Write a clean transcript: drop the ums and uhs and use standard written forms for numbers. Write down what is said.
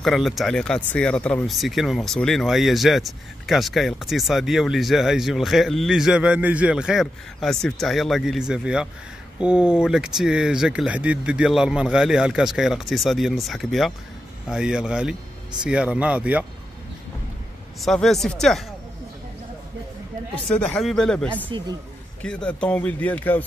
شكرا للتعليقات. السيارة راه مسكين ومغسولين، وهي جات الكاشكاي الاقتصادية، واللي جاها يجيب الخير، اللي جابها لنا يجي الخير. ها السي فتح يلاه كيليزا فيها. ولا كنتي جاك الحديد ديال الألمان غالي، ها الكاشكاي راه اقتصادية ننصحك بها. ها هي الغالي، سيارة ناضيه. صافي السي فتاح. استاذه حبيبه لاباس؟ سيدي. كي الطوموبيل ديالك.